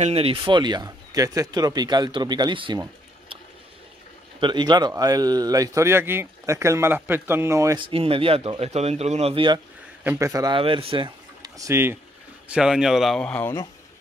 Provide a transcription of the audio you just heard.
El Neriifolia, que este es tropical, tropicalísimo. Pero, y claro, la historia aquí es que el mal aspecto no es inmediato. Esto dentro de unos días empezará a verse si se ha dañado la hoja o no.